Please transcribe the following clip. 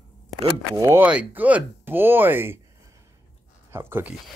Good boy. Good boy. Have a cookie.